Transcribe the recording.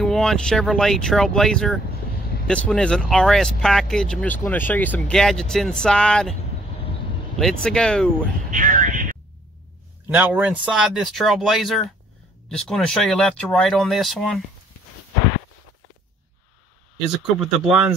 Chevrolet Trailblazer. This one is an RS package. I'm just going to show you some gadgets inside. Let's go. Now we're inside this Trailblazer. Just going to show you left to right on this one. Is equipped with the blind